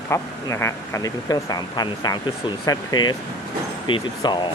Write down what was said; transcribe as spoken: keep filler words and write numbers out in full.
พับนะฮะ คันนี้เป็นเครื่อง สามพัน สามจุดศูนย์ Z Pace ปี สิบสอง